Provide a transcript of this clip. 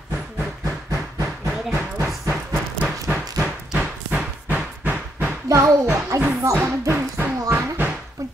Look, I made a house. No, I do not want to go to salon.